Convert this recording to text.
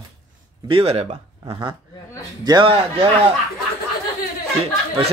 Víveres, va. Ajá. Lleva. Sí, o sea,